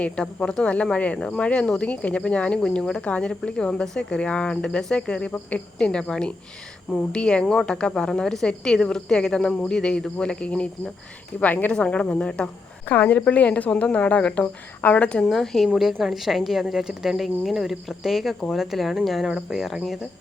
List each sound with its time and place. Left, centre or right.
0.0 s a woman's voice: centre
15.2 s a woman's voice: centre